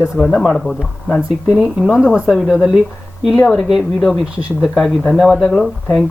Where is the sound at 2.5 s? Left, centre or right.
Centre.